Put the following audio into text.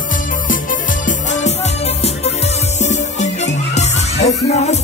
اسمع.